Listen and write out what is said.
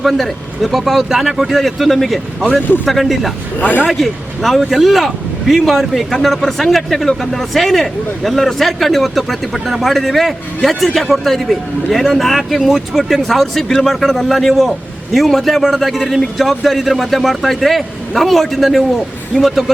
ಬಂದರೆ ಪಾಪ ಅವ್ರು ದಾನ ಕೊಟ್ಟಿದ್ದಾರೆ ಎತ್ತು ನಮಗೆ, ಅವ್ರೇನು ದುಡ್ಡು ತಗೊಂಡಿಲ್ಲ. ಹಾಗಾಗಿ ನಾವು ಎಲ್ಲ ಭೀಮ್ ಆರ್ಮಿ, ಕನ್ನಡ ಪರ ಸಂಘಟನೆಗಳು, ಕನ್ನಡ ಸೇನೆ ಎಲ್ಲರೂ ಸೇರ್ಕೊಂಡು ಇವತ್ತು ಪ್ರತಿಭಟನೆ ಮಾಡಿದ್ದೀವಿ, ಎಚ್ಚರಿಕೆ ಕೊಡ್ತಾ ಇದ್ದೀವಿ. ಏನೋ ನಾಲ್ಕೆ ಮುಚ್ಚಿಬಿಟ್ಟು ಹಿಂಗೆ ಸಾವಿರಸಿ ಬಿಲ್ ಮಾಡ್ಕೊಳ್ಳೋದಲ್ಲ. ನೀವು ಮೊದಲೇ ಮಾಡೋದಾಗಿದ್ರೆ, ನಿಮಗೆ ಜವಾಬ್ದಾರಿ ಇದ್ರೆ ಮೊದಲೇ ಮಾಡ್ತಾ ಇದ್ರೆ ನಮ್ಮ ಓಟಿಂದ ನೀವು ಇವತ್ತು.